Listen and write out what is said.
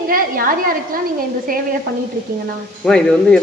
யார் யாருக்கெல்லாம் நீங்கள் இந்த சேவையை பண்ணிட்டு இருக்கீங்கண்ணா? இது வந்து.